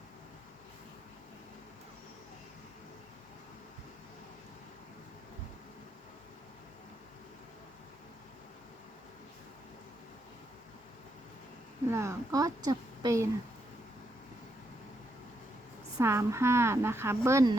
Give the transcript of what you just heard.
แล้วก็จะเป็น35นะคะเบิ้ล